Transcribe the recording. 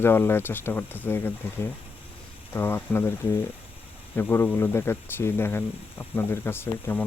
যাওয়ার লাগে চেষ্টা করতেছে এখান থেকে। তো আপনাদেরকে যে গরুগুলো দেখাচ্ছি, দেখেন আপনাদের কাছে কেমন।